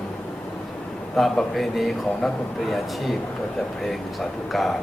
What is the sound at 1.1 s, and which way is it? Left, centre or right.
A man's voice, centre.